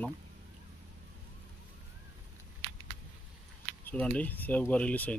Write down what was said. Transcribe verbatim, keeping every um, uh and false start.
చూడండి, సేఫ్గా రిలీజ్ అయింది.